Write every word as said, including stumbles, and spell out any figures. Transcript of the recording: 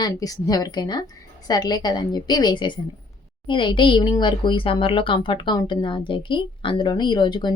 అనిపిస్తుంది ఎవరికైనా. సర్లే కదా అని చెప్పి వేసేసాను. ఇదైతే ఈవినింగ్ వరకు ఈ సమ్మర్లో కంఫర్ట్గా ఉంటుంది ఆద్యకి. అందులోనూ ఈరోజు కొంచెం.